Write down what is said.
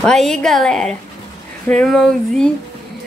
Aí, galera. Meu irmãozinho.